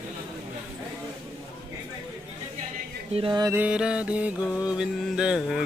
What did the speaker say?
Radhe Radhe Govind.